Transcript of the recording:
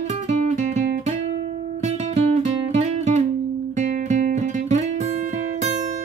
(no speech)